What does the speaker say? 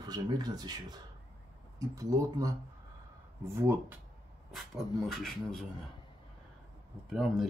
Уже медленно течет. И плотно вот в подмышечную зону. Вот прямо на.